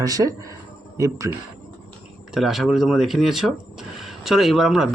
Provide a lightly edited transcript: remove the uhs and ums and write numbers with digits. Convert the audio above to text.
28শে April. তাহলে আশা করি তোমরা দেখে নিয়েছো। চলো এবার আমরা।